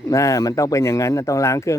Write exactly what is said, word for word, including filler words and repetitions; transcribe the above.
นะมันต้องเป็นอย่างนั้นนะต้องล้างเครื่อง